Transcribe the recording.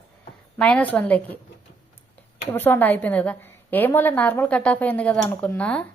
-1లోకి. ఇప్పుడు సౌండ్ అయిపోయింది కదా, ఏమోలే normal cut off అయింది కదా అనుకున్నా.